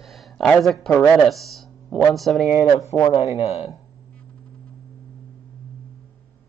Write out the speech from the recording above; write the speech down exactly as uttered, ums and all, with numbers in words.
Isaac Paredes, one seventy-eight of four ninety-nine.